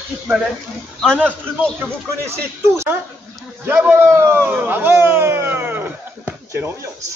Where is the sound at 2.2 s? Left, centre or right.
Right.